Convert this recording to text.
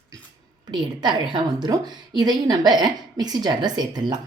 இப்படி எடுத்து அழகாக வந்துடும். இதையும் நம்ம மிக்சி ஜாரில் சேர்த்துடலாம்.